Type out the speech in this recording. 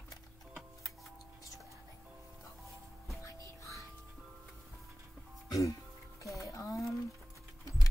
Just grab it. Oh, I need mine. Okay.